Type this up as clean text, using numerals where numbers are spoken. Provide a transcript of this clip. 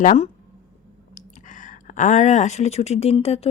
আর আসলে ছুটির দিনটা তো।